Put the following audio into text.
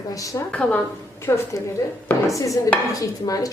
Arkadaşlar kalan köfteleri sizin de büyük ihtimalle.